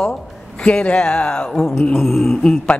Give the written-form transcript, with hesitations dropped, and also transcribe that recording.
Que era un.